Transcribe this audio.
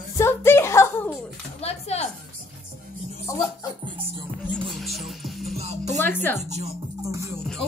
Something else. Alexa. Alexa.